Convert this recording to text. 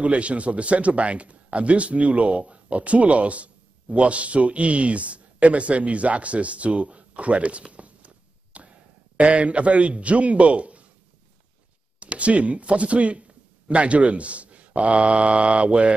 Regulations of the central bank, and this new law, or two laws, was to ease MSMEs' access to credit. And a very jumbo team, 43 Nigerians were